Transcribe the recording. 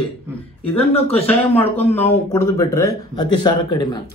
ಇದನ್ನು ಕಷಾಯ ಮಾಡ್ಕೊಂಡು ನಾವು ಕುಡಿದು ಬಿಟ್ರೆ ಅತಿಸಾರ ಕಡಿಮೆ ಆಗ್ತದೆ.